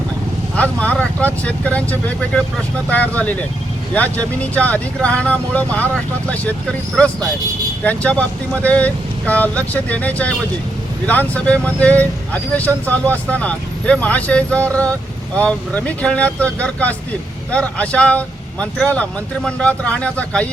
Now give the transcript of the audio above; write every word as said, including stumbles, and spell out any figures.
आज महाराष्ट्रात शेतकऱ्यांचे वेगवेगळे प्रश्न तयार झालेले आहेत. या जमिनीच्या अधिग्रहणामुळं महाराष्ट्रातला शेतकरी त्रस्त आहे. त्यांच्या बाबतीमध्ये का लक्ष देण्याच्या ऐवजी विधानसभेमध्ये अधिवेशन चालू असताना हे महाशय जर अ, रमी खेळण्यात गर्क असतील तर अशा मंत्र्याला मंत्रिमंडळात राहण्याचा काही.